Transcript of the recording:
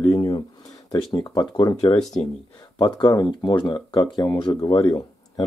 Точнее, к подкормке растений. Подкармливать можно, как я вам уже говорил,